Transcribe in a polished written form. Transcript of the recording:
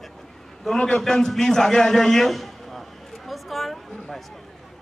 दोनों captain please आगे आ जाइए।